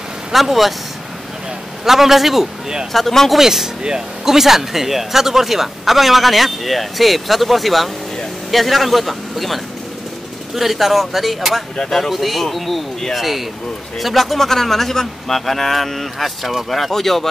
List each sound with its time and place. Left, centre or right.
0.3 s speech: centre
1.9 s speech: centre
2.9 s speech: centre
3.3 s speech: centre
16.9 s speech: centre